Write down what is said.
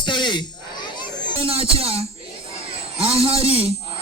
स्थळी आहारी.